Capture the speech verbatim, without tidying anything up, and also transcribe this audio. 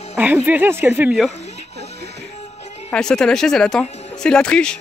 Elle me fait rire ce qu'elle fait, Mia. Elle saute à la chaise, elle attend. C'est de la triche.